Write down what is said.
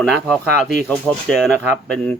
นะคร่าวๆที่เขาพบเจอนะครับ เป็น